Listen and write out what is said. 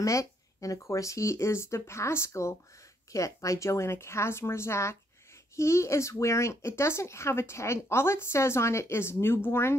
Emmett, and of course he is the Pascal kit by Joanna Kazmierczak. He is wearing, it doesn't have a tag. All it says on it is newborn.